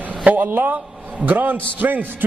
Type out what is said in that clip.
Oh Allah, grant strength to